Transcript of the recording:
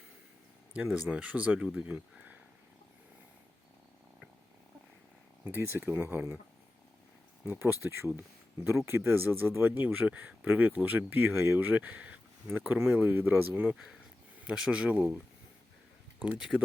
Я не знаю, що за люди він. Дивіться, яке воно гарне. Ну просто чудо. До рук іде за 2 дні вже привикло, вже бігає, вже накормили відразу. Воно на що жило? Коли тільки.